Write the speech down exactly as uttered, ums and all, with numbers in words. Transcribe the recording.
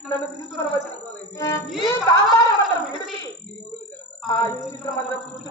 నన్ను తీసుకుని వచ్చి ఈ గాంధారి మందిరం విడిచి ఆ చిత్ర మందిరం.